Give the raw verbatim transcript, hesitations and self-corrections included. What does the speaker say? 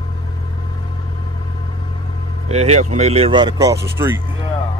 It helps when they live right across the street. Yeah.